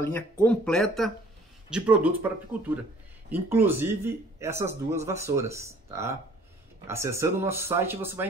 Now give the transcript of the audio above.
Linha completa de produtos para apicultura, inclusive essas duas vassouras, tá? Acessando o nosso site você vai